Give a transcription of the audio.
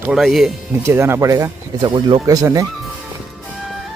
थोड़ा ये नीचे जाना पड़ेगा, ऐसा कुछ लोकेशन है।